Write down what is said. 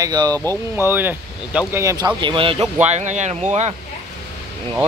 G40 này, chốt cho anh em 6 triệu mà chốt hoài anh em là mua ha. Ngộ.